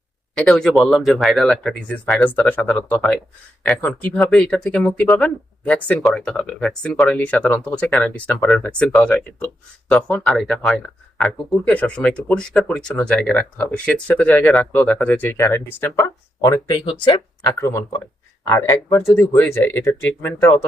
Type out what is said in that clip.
এটা ওই যে বললাম যে ভাইরাল একটা ডিজিজ, ভাইরাস দ্বারা সাধারণত হয়। এখন কিভাবে এটা থেকে মুক্তি পাবেন? ভ্যাকসিন করাইতে হবে। ভ্যাকসিন করাইলেই সাধারণত হচ্ছে ক্যানাইন ডিস্টেম্পারের ভ্যাকসিন পাওয়া যায়, কিন্তু তখন আর এটা হয় না। আর কুকুরকে সবসময় একটু পরিষ্কার পরিচ্ছন্ন জায়গায় রাখতে হবে। স্যাঁতসেঁতে জায়গায় রাখলেও দেখা যায় যে ক্যানাইন ডিস্টেম্পার অনেকটাই হচ্ছে আক্রমণ করে। আর একবার যদি হয়ে যায়, এটা ট্রিটমেন্টটা অত